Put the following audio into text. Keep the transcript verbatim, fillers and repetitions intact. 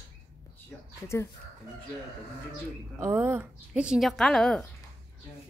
Từ từ. Ờ, thế xin cho cá lợ.